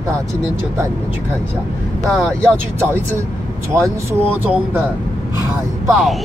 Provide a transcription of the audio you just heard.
那今天就带你们去看一下。那要去找一只传说中的海豹。